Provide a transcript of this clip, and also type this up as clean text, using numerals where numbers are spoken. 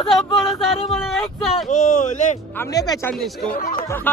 सब बोलो, सारे बोलो एक साथ। ओले, हमने पहचान इसको।